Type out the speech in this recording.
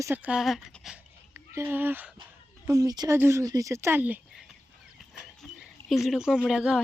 सकाळ. इकडं मम्मीचं धुणं चाललंय. इकडं कोंबड्या गावात.